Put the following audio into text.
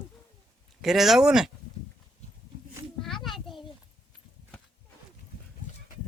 ઘરે જવું ને?